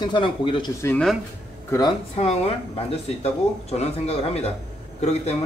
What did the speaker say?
신선한 고기를 줄 수 있는 그런 상황을 만들 수 있다고 저는 생각을 합니다. 그렇기 때문에.